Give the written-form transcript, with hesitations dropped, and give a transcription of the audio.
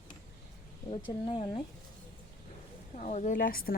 ఇవి చిన్నవి ఉన్నాయి, వదిలేస్తున్నా.